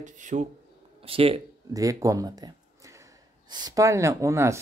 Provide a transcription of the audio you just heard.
Все две комнаты. Спальня у нас.